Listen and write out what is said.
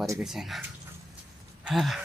परेकै छैन।